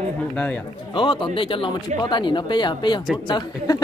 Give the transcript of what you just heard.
Hmoob Dawb yom. Tom ntej cov laus mas tsis paub tab nim no peb yog Hmoob Dawb.